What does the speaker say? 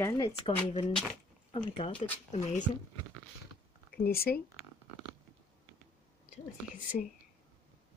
Again, it's gone even, oh my god, it's amazing. Can you see? I don't know if you can see.